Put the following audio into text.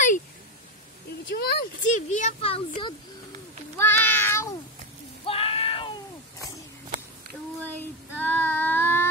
И почему он к тебе ползет? Вау! Вау! Что это?